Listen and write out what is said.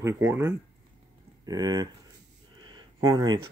Play Fortnite? Yeah. Fortnite's